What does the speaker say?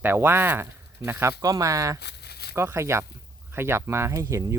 แต่ว่านะครับก็ขยับมาให้เห็นอยู่